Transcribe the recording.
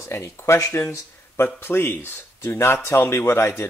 Any questions, but please do not tell me what I did.